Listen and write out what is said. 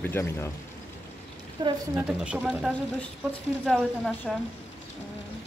Odpowiedziami na Które w sumie te komentarze dość potwierdzały te nasze.